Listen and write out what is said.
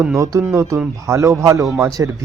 নতুন নতুন ভালো ভালো মাছের।